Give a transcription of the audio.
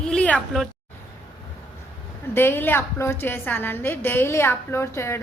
Daily upload చేశానండి. Daily upload చేయడం.